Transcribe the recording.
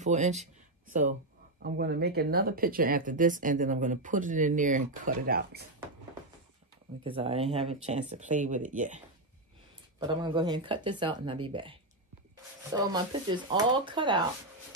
4 inch. So I'm going to make another picture after this, and then I'm going to put it in there and cut it out because I ain't have a chance to play with it yet. But I'm going to go ahead and cut this out and I'll be back. So my picture is all cut out.